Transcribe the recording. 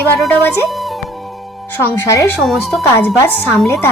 12টা বাজে। সংসারের সমস্ত কাজবাজ সামলে।